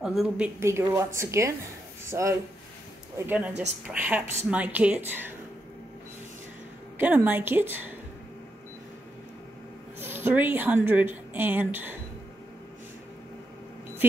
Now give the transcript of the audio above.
A little bit bigger once again. So we're going to just perhaps make it, 350.